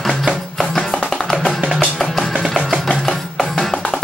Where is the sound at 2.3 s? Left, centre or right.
Centre.